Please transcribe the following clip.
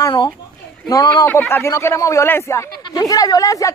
No. No, no, no, aquí no queremos violencia. ¿Quién quiere violencia?